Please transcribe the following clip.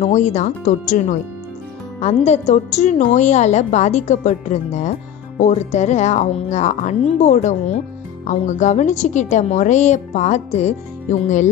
நோய் தான் தொற்று நோய். அந்த தொற்று நோயால் பாதிக்கப்பட்டிருந்த ஒருத்தரை அவங்க அன்போடவும் அவங்க கவனிச்சுக்கிட்ட முறையை பார்த்து இவங்க.